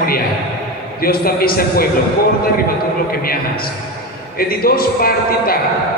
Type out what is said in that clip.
Dios ta bisa pueblo, corda riba tur loke mi a hasi. E di dos parti ta.